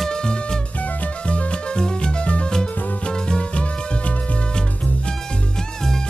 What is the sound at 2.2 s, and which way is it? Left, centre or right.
Music, left.